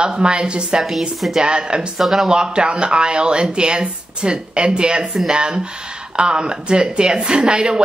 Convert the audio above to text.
Love my Giuseppe's to death. I'm still gonna walk down the aisle and dance in them, dance the night away.